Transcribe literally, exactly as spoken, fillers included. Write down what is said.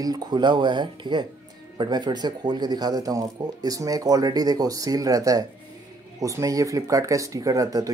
खुला हुआ है, ठीक है, बट मैं फिर से खोल के दिखा देता हूँ आपको। इसमें एक ऑलरेडी देखो सील रहता है, उसमें ये फ्लिपकार्ट का स्टिकर रहता है, तो।